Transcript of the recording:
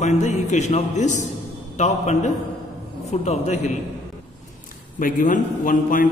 Find the equation of this top and foot of the hill. By given 1.